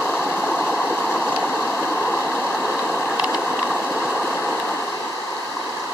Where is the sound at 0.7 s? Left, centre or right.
Centre.